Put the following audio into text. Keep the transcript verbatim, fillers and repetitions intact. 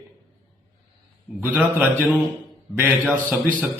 ગુજરાત રાજ્યનું બે હજાર છવ્વીસ.